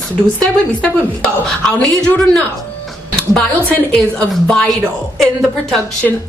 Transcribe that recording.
To do. Stay with me, stay with me. So I'll need you to know, biotin is vital in the production